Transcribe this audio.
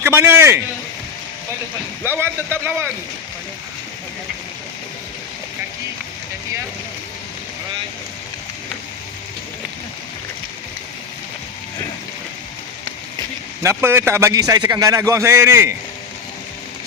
Ke mana ni? Lawan tetap lawan. Kaki, hati-hati ya. Alright. Kenapa tak bagi saya cakap dengan anak guam saya ni?